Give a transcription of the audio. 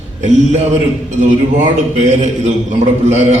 എല്ലാവരും ഇത് ഒരുപാട് പേര് ഇത് നമ്മുടെ പിള്ളേരെ.